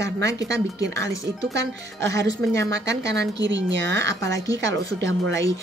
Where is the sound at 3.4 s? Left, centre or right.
Right.